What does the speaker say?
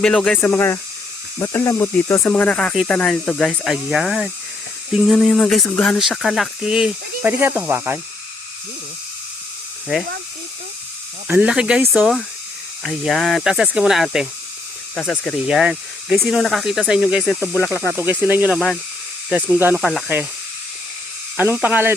Below guys sa mga, ba't ang lambot dito? Sa mga nakakita na nito guys, ayan. Tingnan niyo naman guys kung gaano siya kalaki. Pwede kaya ito hawakan? Eh? Ang laki guys oh. Ayan. Tasas ka muna ate. Tasas ka riyan. Guys, sino nakakita sa inyo guys nito bulaklak na to guys? Tingnan nyo naman. Guys, kung gaano kalaki. Anong pangalan?